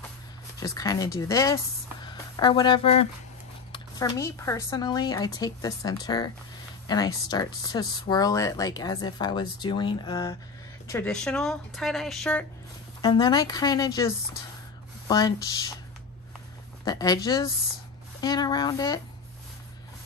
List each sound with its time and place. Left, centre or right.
0.6 s speech: centre
13.0 s speech: centre
16.8 s speech: centre